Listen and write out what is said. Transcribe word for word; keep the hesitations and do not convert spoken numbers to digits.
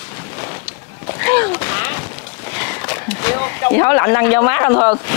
Dì hối lạnh ăn vô mát anh Thương.